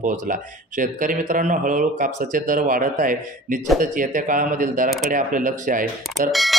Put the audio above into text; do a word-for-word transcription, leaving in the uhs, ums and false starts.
पोहोचला. शेतकरी मित्रांनो, हळूहळू कापसाचे दर वाढत आहे. निश्चितच येत्या काळामधील दराकडे आपले लक्ष आहे. तर.